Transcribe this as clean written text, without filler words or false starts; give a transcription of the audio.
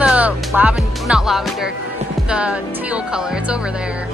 The lavender, not lavender, the teal color. It's over there.